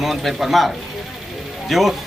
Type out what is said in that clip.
ગુણવંતભાઈ પરમાર જેઓ.